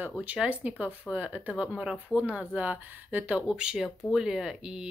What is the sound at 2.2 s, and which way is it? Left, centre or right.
Speech, right.